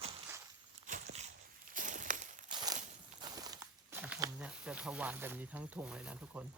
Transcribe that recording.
ผมเนี่ยจะถวายแบบนี้ทั้งถุงเลยนะทุกคน